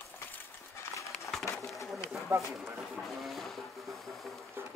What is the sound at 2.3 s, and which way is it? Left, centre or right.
Speech, right.